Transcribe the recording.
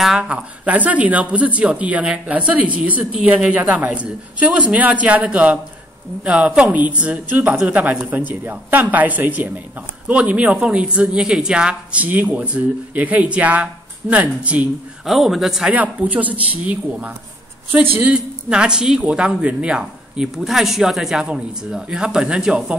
好，染色体呢不是只有 DNA，染色体其实是 DNA 加蛋白质，所以为什么要加那个凤梨汁？就是把这个蛋白质分解掉，蛋白水解酶啊。如果你没有凤梨汁，你也可以加奇异果汁，也可以加嫩精。而我们的材料不就是奇异果吗？所以其实拿奇异果当原料，你不太需要再加凤梨汁了，因为它本身就有。